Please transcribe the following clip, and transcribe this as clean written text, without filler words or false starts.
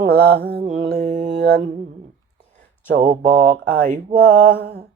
ลางเลือน เจ้าบอกอ้ายว่า